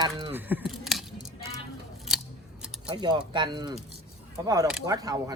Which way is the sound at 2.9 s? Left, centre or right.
Centre.